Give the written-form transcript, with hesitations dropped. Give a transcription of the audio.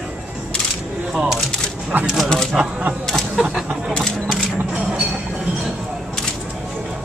靠，这热闹场。